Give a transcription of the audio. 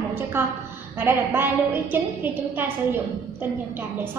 Mụn cho con. Và đây là ba lưu ý chính khi chúng ta sử dụng tinh dầu tràm để xóa.